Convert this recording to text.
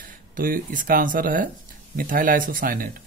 तो इसका आंसर है मिथाइल आइसोसाइनेट।